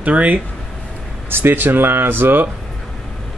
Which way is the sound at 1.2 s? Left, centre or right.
Right.